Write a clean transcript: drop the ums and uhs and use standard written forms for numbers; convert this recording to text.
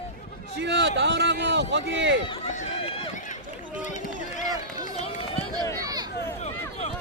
시우 나오라고 거기.